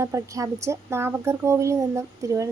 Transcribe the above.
പ്രഖ്യാപിച്ച് നാഗർകോവിലിൽ നിന്നും.